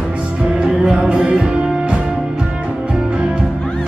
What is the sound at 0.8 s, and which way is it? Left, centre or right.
Music, centre.